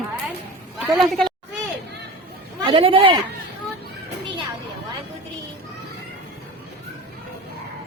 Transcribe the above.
Teka lang, teka lang. Ah, dali, dali. Hindi na. One, two, three.